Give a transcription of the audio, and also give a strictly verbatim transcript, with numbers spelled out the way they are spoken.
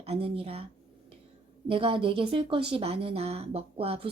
않으니라. 내가 네게 쓸 것이 많으나 먹과.